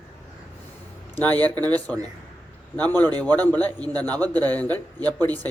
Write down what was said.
நான் ஏற்கனவே சொன்னேன், நம்மளுடைய உடம்புல இந்த நவக்கிரகங்கள் எப்படி